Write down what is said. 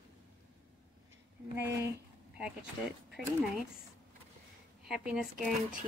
And they packaged it pretty nice. Happiness guarantee.